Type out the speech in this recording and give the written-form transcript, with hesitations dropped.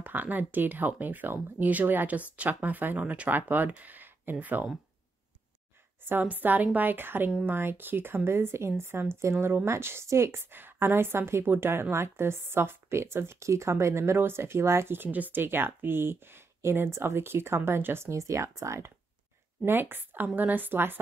Partner did help me film. Usually I just chuck my phone on a tripod and film. So I'm starting by cutting my cucumbers in some thin little matchsticks. I know some people don't like the soft bits of the cucumber in the middle, so if you like, you can just dig out the innards of the cucumber and just use the outside. Next, I'm going to slice